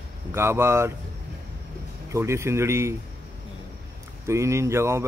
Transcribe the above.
गाबर, छोटी सिंदड़ी, तो इन इन जगहों पे।